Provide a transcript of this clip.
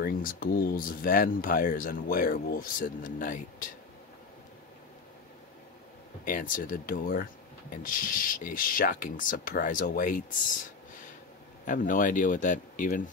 Brings ghouls, vampires, and werewolves in the night. Answer the door, and a shocking surprise awaits. I have no idea what that even